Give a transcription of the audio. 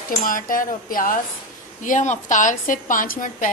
टमाटर और प्याज ये हम अफ्तार से 5 मिनट पहले।